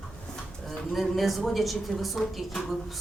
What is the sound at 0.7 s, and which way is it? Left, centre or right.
A woman's voice, centre.